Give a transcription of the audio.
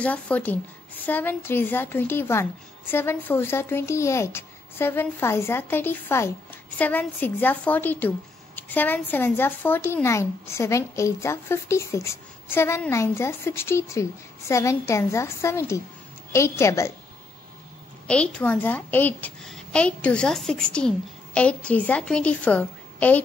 Are 14, 7 3s are 21, 7 4s are 28, 7 5s are 35, 7 6s are 42, 7 7s are 49, 7 8s are 56, 7 9s are 63, 7 10s are 70. 8 table. 8 1s are 8, 8 2s are 16, 8 3s are 24, 8